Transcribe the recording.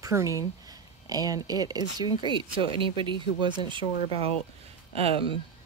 Pruning, and it is doing great. So anybody who wasn't sure about